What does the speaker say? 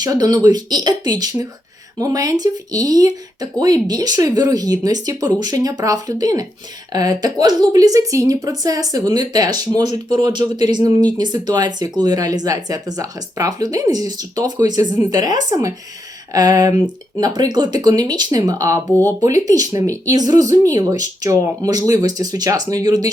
Щодо нових і етичних моментів, і такої більшої вірогідності порушення прав людини. Також глобалізаційні процеси, вони теж можуть породжувати різноманітні ситуації, коли реалізація та захист прав людини зіштовхуються з інтересами, наприклад, економічними або політичними. І зрозуміло, що можливості сучасної юридичної